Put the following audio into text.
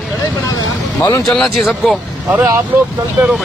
मालूम चलना चाहिए सबको। अरे आप लोग चलते रहो।